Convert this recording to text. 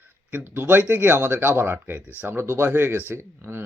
কিন্তু দুবাইতে গিয়ে আমাদেরকে আবার আটকাই দিচ্ছে। আমরা দুবাই হয়ে গেছি।